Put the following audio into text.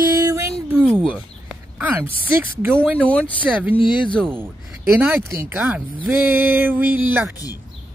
Aaron Brewer. I'm 6 going on 7 years old, and I think I'm very lucky.